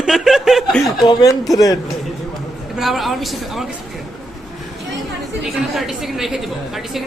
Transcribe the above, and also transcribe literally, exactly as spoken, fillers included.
Open threat. এবার আবার আমার পিছিয়ে, আমার কাছে এখানে থার্টি সেকেন্ড রেখে দিব, থার্টি সেকেন্ড।